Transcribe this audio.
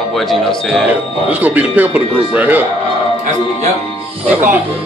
My boy Gino said. Yeah, this gonna be the pimp of the group right here. Yep.